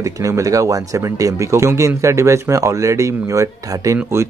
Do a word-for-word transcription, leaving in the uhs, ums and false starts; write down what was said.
देखने को मिलेगा one seventy M B को, क्योंकि इनका डिवाइस में already M I U I thirteen with।